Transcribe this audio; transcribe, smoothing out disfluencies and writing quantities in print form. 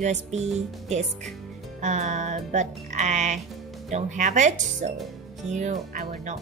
USB disk, but I don't have it, so here I will not.